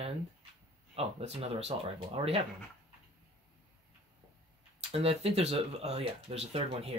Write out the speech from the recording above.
oh, that's another assault rifle. I already have one. And I think there's a third one here.